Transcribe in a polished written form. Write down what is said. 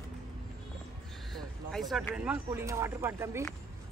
Ice water வேணுமா? கூலிங்க water பாட்டு தம்பி.